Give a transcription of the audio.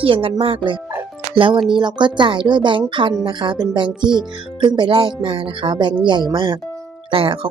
คียงกันมากเลย แล้ววันนี้เราก็จ่ายด้วยแบงค์พันนะคะ เป็นแบงค์ที่เพิ่งไปแลกมานะคะ แบงค์ใหญ่มาก แต่เขา